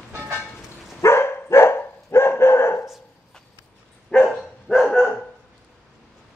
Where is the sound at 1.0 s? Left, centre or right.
Left.